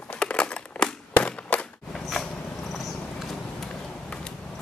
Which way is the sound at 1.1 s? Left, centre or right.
Left.